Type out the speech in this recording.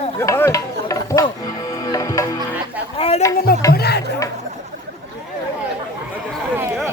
போ. அடங்கம்மா, போடா.